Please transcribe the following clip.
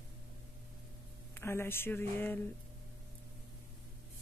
على 20 ريال.